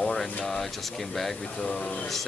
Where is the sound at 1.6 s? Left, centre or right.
Left.